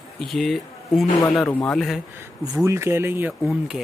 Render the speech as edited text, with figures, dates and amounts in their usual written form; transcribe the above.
ये ऊन वाला रुमाल है, वूल कह लें या ऊन कह।